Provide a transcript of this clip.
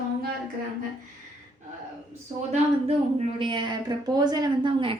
ஸ்ட்ராங்காக இருக்கிறாங்க. ஸோ தான் வந்து உங்களுடைய ப்ரப்போசலை வந்து அவங்க.